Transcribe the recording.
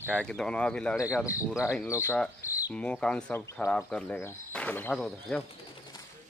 क्या कि दोनों अभी लड़ेगा तो पूरा इन लोग का मुँह कान सब खराब कर लेगा। चलो भागो उधर जाओ।